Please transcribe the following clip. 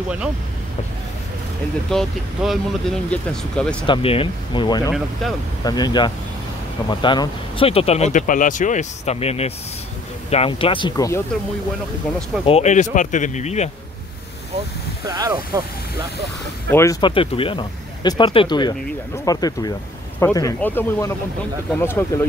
Bueno, el de todo el mundo tiene un Jetta en su cabeza. También, muy bueno. También lo quitaron. También ya lo mataron. Soy totalmente Palacio, también es ya un clásico. Y otro muy bueno que conozco. O eres parte de mi vida. Oh, claro, claro. O eres parte de tu vida, ¿no? Es parte de tu vida. Mi vida, ¿no? Es parte de tu vida. Es parte de mi vida. Otro muy bueno, Pontón, que conozco al que lo